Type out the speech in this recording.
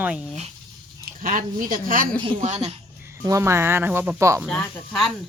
อย คัน มีแต่คันหัวน่ะ หัวหมานะ หัวปะป้อมนะ ตาก็คัน